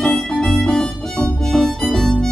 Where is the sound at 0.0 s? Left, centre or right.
Centre.